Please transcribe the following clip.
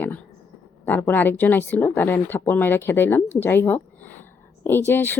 না। তারপর আরেকজন আইছিল, তারে আমি থাপ্পড় মাইরা খেদাইলাম। যাই হোক, এই যে।